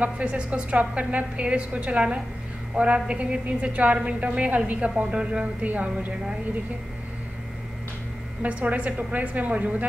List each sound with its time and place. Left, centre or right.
0.0 s a woman's voice: right
8.4 s a woman's voice: right